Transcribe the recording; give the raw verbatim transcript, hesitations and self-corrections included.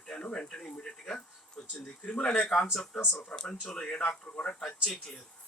పెట్టాను, వెంటనే ఇమీడియట్గా వచ్చింది. క్రిములు అనే కాన్సెప్ట్ అసలు ప్రపంచంలో ఏ డాక్టర్ కూడా టచ్ చేయట్లేదు.